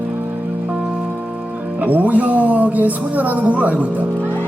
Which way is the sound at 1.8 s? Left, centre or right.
Right.